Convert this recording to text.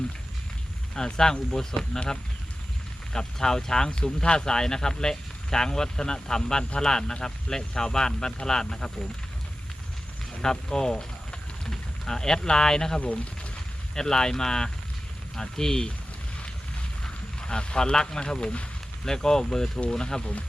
สร้างอุโบสถนะครับ กับชาวช้างซุ้มท่าทรายนะครับ และช้างวัฒนธรรมบ้านท่าลาดนะครับ และชาวบ้านบ้านท่าลาดนะครับผม ครับก็ add ไลน์นะครับผม add ไลน์มา ที่ ควานลักนะครับผม และก็เบอร์โทรนะครับผม